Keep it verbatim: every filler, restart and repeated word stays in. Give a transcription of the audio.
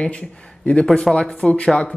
E depois falar que foi o Thiago que